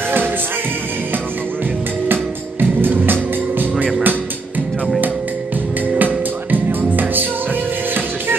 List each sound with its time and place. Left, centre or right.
2.6 s music: right
5.9 s music: right